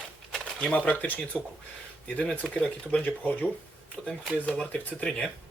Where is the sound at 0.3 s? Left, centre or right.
Centre.